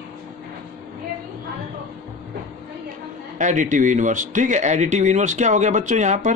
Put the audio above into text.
Additive inverse, ठीक है। Additive inverse क्या हो गया बच्चों यहाँ पर?